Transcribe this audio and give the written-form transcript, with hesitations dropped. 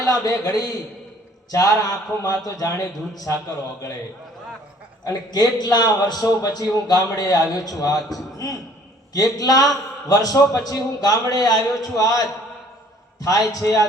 બે ઘડી ચાર આંખોમાં તો જાણે દૂધ સાકર ઓગળે. અને કેટલા વર્ષો પછી હું ગામડે આવ્યો છું આજ, કેટલા વર્ષો પછી હું ગામડે આવ્યો છું આજ. થાય છે આ.